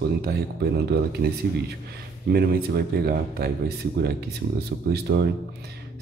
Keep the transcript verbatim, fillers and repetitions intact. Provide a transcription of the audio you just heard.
Podem estar recuperando ela aqui nesse vídeo. Primeiramente você vai pegar, tá? E vai segurar aqui em cima da sua Play Store.